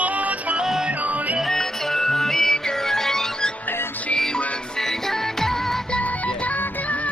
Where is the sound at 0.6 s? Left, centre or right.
Centre.